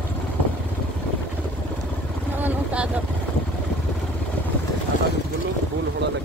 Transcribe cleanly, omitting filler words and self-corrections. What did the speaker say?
ᱱᱚᱜᱼᱚ ᱱᱚᱝᱠᱟ ᱟᱫᱚ᱾ ᱵᱩᱞ ᱦᱚᱲ ᱞᱮᱠᱟ᱾